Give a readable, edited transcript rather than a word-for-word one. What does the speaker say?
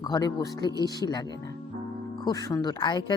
ঘরে বসলে এসি লাগে না, খুব সুন্দর। আগেকার।